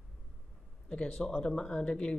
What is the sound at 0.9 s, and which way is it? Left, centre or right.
Speech, centre.